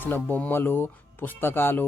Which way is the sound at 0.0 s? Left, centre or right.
Left.